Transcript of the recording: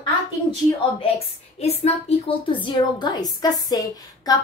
Ating g of x is not equal to 0, guys. Kasi